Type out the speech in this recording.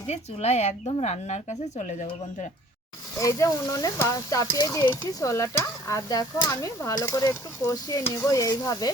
যে চুলায় একদম রান্নার কাছে চলে যাব বন্ধুরা। এই যে উনুনে চাপিয়ে দিয়েছি ছোলাটা, আর দেখো আমি ভালো করে একটু কষিয়ে নেব এইভাবে।